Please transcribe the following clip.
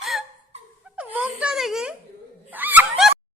মুখটা দেখি।